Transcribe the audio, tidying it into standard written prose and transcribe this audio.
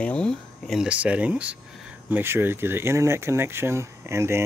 Down in the settings, make sure you get an internet connection, and then